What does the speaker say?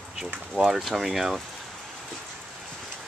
Water coming out.